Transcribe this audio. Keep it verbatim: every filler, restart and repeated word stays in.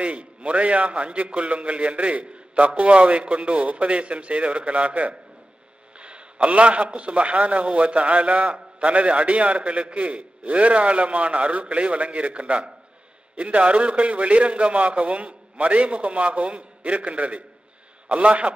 முறையாக அஞ்சிக் கொள்ளுங்கள் என்று தக்குவாவை கொண்டு உபதேசம் செய்தவர்களாக அல்லாஹ் சுபஹானஹு வ தஆலா தனது அடியார்களுக்கு ஏராளமான அருள்களை வழங்கியிருக்கின்றான். இந்த அருள்கள் வெளிரங்கமாகவும் மறைமுகமாகவும் இருக்கின்றது. அல்லாஹ்.